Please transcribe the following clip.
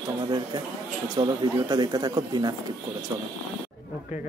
তোমাদেরকে। তো চলো ভিডিওটা দেখতে থাকো বিনা স্কিপ করে, চলো। ওকে।